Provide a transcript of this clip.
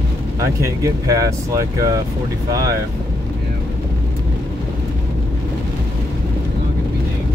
I can't get past like 45. Yeah. It's not gonna be dangerous.